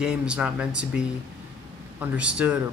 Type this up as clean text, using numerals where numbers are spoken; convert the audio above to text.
Game is not meant to be understood or